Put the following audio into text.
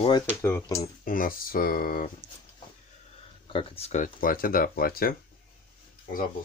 Бывает это вот у нас, как это сказать, платье, да, платье. Забыл.